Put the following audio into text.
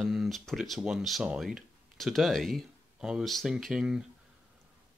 And put it to one side. Today I was thinking,